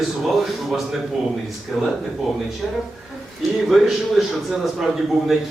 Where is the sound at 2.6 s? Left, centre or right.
Centre.